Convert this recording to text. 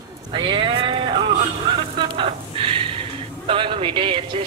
ए अँ। तपाईँको भिडियो हेर्छु।